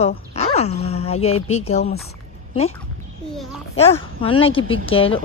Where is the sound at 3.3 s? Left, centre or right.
Centre.